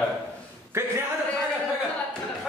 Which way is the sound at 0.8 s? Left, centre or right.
Right.